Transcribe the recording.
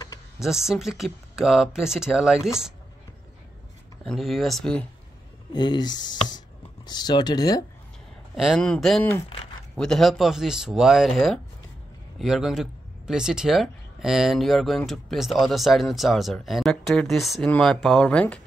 Just simply keep place it here like this, and the USB is started here. And then with the help of this wire here, you are going to place it here, and you are going to place the other side in the charger. And connected this in my power bank.